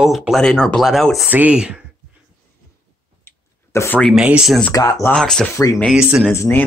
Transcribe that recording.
Both blood in or blood out, see? The Freemasons got locks. The Freemason, his name.